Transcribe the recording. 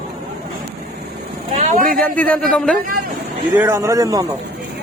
ఇప్పుడు ఇది ఎంత తమ్ముడు? ఇది 700, 800.